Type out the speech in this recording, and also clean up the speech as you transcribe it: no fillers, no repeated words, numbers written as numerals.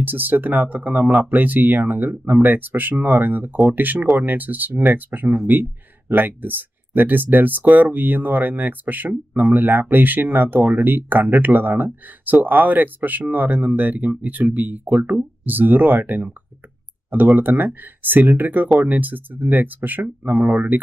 സിസ്റ്റത്തിനകത്തൊക്കെ നമ്മൾ അപ്ലൈ ചെയ്യുകയാണെങ്കിൽ നമ്മുടെ എക്സ്പ്രഷൻ എന്ന് പറയുന്നത് കോർട്ടീഷ്യൻ കോർഡിനേറ്റ് സിസ്റ്റത്തിന്റെ expression will be like this. That is del square V എന്ന് പറയുന്ന എക്സ്പ്രഷൻ നമ്മൾ ലാപ്ലേഷ്യനകത്ത് ഓൾറെഡി കണ്ടിട്ടുള്ളതാണ്. സോ ആ ഒരു എക്സ്പ്രഷൻ എന്ന് പറയുന്നത് എന്തായിരിക്കും? It will be equal to 0 ആയിട്ട് നമുക്ക് കിട്ടും. അതുപോലെ തന്നെ സിലിണ്ടറിക്കൽ കോർഡിനേറ്റ് സിസ്റ്റത്തിന്റെ എക്സ്പ്രഷൻ നമ്മൾ ഓൾറെഡി